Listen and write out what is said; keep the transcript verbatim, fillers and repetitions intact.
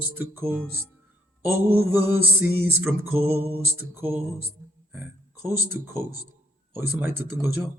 To coast, overseas from coast to coast, 네, coast to coast. 어디서 많이 듣던 거죠?